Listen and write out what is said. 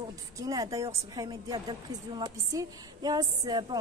ɣ-d-fkin. D'ailleurs, ṣṣbeḥ mi d-iɛedda le président de l'APC, yas, bon,